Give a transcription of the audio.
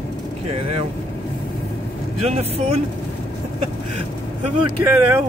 Fucking hell. He's on the phone. Fucking hell.